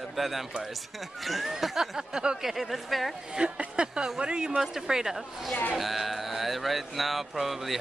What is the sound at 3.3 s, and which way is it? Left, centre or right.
A woman's voice, right.